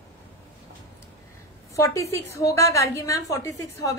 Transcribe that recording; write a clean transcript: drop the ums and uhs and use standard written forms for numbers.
46 होगा गार्गी मैम, 46 হবে।